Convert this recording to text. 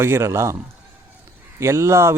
பகிரலாம். எல்லா.